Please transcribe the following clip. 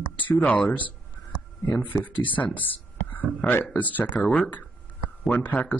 $2.50. All right, let's check our work. One pack of